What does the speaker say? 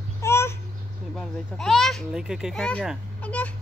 Thì ba lấy cho lấy cây cây khác nha.